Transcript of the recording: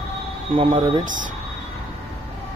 Mama rabbits.